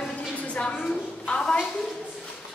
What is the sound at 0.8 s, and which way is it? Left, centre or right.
Speech, centre.